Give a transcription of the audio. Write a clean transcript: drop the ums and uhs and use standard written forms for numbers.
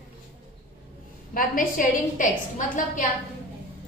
बाद में shading text मतलब क्या?